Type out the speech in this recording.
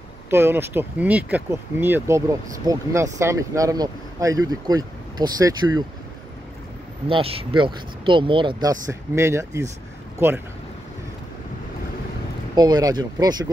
To je ono što nikako nije dobro zbog nas samih, naravno, a i ljudi koji posećuju naš Beograd. To mora da se menja iz korena. Ovo je rađeno prošle godine.